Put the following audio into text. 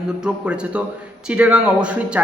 কিন্তু টোপ করেছে। তো চিটাগাং অবশ্যই।